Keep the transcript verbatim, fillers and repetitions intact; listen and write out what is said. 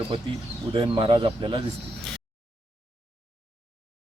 छत्रपती उदयन महाराज आपल्याला दिसतील.